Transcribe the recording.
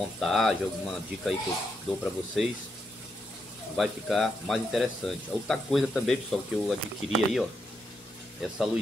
Montagem, alguma dica aí que eu dou para vocês, vai ficar mais interessante. Outra coisa também, pessoal, que eu adquiri aí, ó, essa luz.